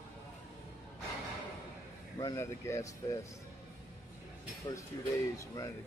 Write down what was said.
Running out of gas fast. The first few days, you run out of